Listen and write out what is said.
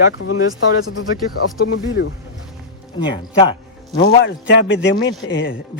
Як вони ставляться до таких автомобілів? Ні, так. Ну, в тебе димить.